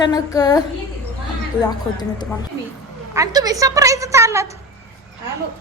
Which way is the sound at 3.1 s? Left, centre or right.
Centre.